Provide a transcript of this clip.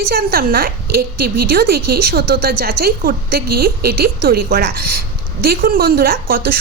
জানতাম না, একটি ভিডিও দেখেই সত্যতা যাচাই করতে গিয়ে এটি তৈরি করা। দেখুন বন্ধুরা, কত।